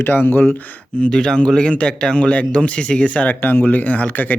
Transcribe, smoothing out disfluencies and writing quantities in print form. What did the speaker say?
দুইটা আঙ্গুলে কিন্তু একটা আঙ্গুল একদম ছিঁচে গেছে আর একটা আঙ্গুলে হালকা।